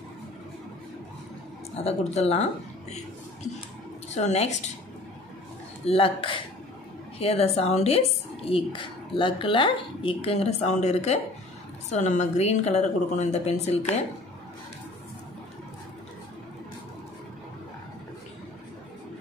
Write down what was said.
அதை கொடுத்துடலாம். So next luck. Here the sound is இக். லக்கில் இக்குங்கிற சவுண்ட் இருக்குது. ஸோ நம்ம க்ரீன் கலரை கொடுக்கணும் இந்த பென்சிலுக்கு.